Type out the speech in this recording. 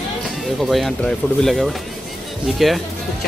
देखो भाई यहाँ ड्राई फ्रूट भी लगा हुआ है। ये क्या है?